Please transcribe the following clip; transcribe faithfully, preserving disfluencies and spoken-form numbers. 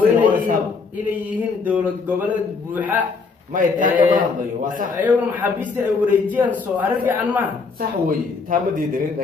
Inay yihiin dowlad goboleed buuxa. May, taa kama hadlayo, waa sax. Ayaguna maxaabiista ay wareejiyaan, soo arrin fiican maaha? Sax weye, taa ma diidanin.